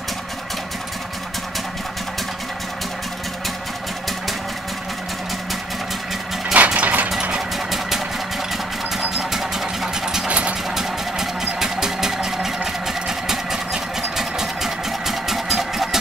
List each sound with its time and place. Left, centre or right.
6.5 s a sound: right
7.5 s engine: centre
9.1 s engine: centre
11.6 s sewing machine: centre
12.8 s engine: centre